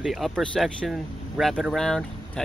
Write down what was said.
The upper section, wrap it around, tie